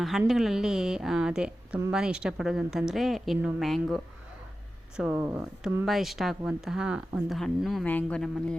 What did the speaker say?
ಹಣ್ಣುಗಳಲ್ಲಿ ಅದೇ ತುಂಬಾ ಇಷ್ಟಪಡೋದು ಅಂತಂದರೆ ಇನ್ನು ಮ್ಯಾಂಗೋ. ಸೊ ತುಂಬ ಇಷ್ಟ ಆಗುವಂತಹ ಒಂದು ಹಣ್ಣು ಮ್ಯಾಂಗೋ ನಮ್ಮ ಮನೇಲಿ.